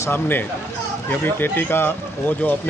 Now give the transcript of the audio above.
सामने ये अभी टेटी का वो जो अपने।